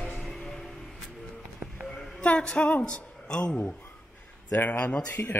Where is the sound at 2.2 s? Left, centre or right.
Left.